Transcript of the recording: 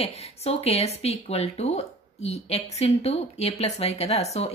So KSP equal to X into A plus Y కదా. So.